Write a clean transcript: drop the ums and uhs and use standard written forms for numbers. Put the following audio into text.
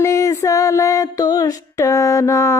ತುಷ್ಟನ.